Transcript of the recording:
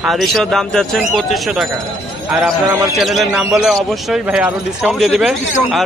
হাড়িসহ দাম চাচ্ছেন 2500 টাকা। আর আপনার আমার চ্যানেলের নাম বলে অবশ্যই ভাই আরো ডিসকাউন্ট দিয়ে দিবে। আর